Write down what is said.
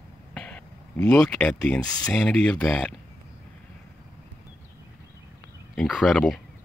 Look at the insanity of that. Incredible.